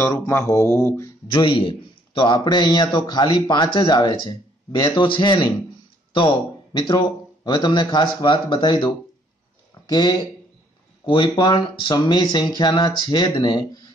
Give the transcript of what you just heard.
સ્વરૂપમાં હોવું જોઈએ. તો આપણે અહીંયા તો ખાલી 5 જ આવે છે, 2 તો છે નહીં. તો મિત્રો, હવે તમને ખાસ વાત બતાવી દઉં કે કોઈ પણ સમય સંખ્યાના છેદને